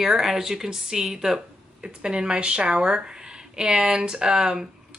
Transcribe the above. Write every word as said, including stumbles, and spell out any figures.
Here, and as you can see, the it's been in my shower, and um,